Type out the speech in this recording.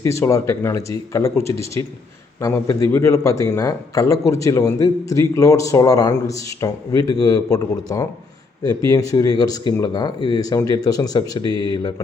Solar technology, Kallakurichi district. நம்ம இப்போ இந்த வீடியோவில் பார்த்தீங்கன்னா கள்ளக்குறிச்சியில் வந்து 3 kilowatt solar on grid system வீட்டுக்கு போட்டு கொடுத்தோம். பிஎம் சூரியகர் ஸ்கீமில் தான். இது 78,000 சப்சிடியில்.